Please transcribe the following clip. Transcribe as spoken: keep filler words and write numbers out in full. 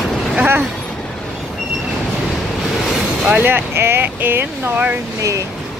Ah. Olha, é enorme.